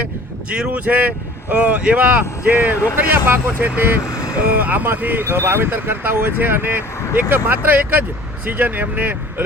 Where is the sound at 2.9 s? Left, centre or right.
Right.